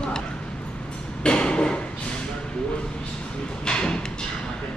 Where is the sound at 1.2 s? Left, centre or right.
Left.